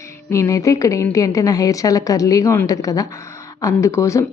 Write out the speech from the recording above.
నేనైతే ఇక్కడ ఏంటి అంటే నా హెయిర్ చాలా కర్లీగా ఉంటుంది కదా, అందుకోసం.